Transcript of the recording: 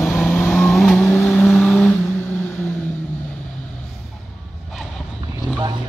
Easy left.